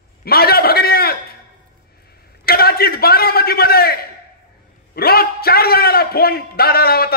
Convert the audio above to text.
माझ्या भगिनी आहेत, कदाचित बारामतीमध्ये रोज 4 जणांना फोन दादा लावत.